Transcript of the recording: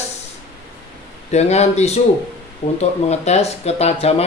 Dengan tisu untuk mengetes ketajaman.